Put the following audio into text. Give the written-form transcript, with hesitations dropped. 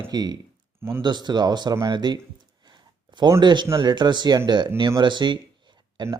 ముందస్తుగా అవసరమైనది. Foundational literacy and numeracy and.